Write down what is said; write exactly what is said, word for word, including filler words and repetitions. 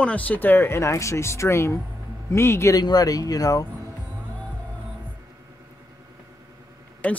Want to sit there and actually stream me getting ready, you know, and